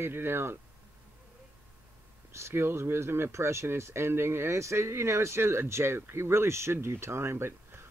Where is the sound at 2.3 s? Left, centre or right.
Right.